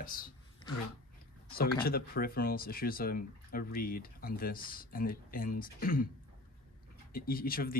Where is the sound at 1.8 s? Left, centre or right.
Left.